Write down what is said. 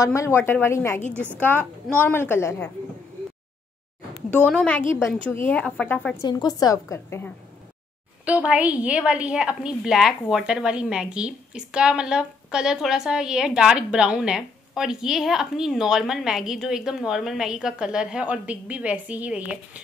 Normal water वाली Maggi जिसका normal colour है। दोनों मैगी बन चुकी है, अब फटाफट से इनको सर्व करते हैं। तो भाई ये वाली है अपनी ब्लैक वाटर वाली मैगी, इसका मतलब कलर थोड़ा सा ये है डार्क ब्राउन है। और ये है अपनी नॉर्मल मैगी जो एकदम नॉर्मल मैगी का कलर है और दिख भी वैसी ही रही है।